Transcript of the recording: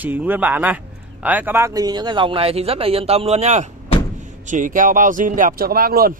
Chỉ nguyên bản này. Đấy, các bác đi những cái dòng này thì rất là yên tâm luôn nhá. Chỉ keo bao zin đẹp cho các bác luôn.